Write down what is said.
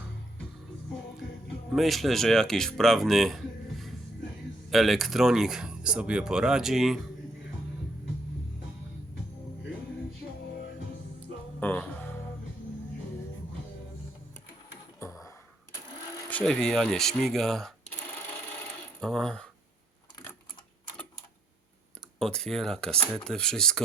Myślę, że jakiś wprawny elektronik sobie poradzi. O. O. Przewijanie śmiga. O. Otwiera kasetę, wszystko.